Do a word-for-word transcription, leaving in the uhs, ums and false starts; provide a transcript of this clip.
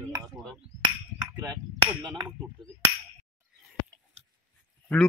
थोडं क्रॅक पडला ना, मग तुटतं ते.